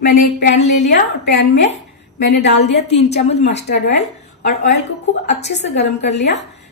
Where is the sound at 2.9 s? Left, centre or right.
Centre.